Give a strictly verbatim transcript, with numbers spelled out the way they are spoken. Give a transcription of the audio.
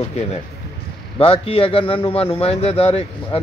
کینہ۔ باقی اگر نن نما نمائندہ دار۔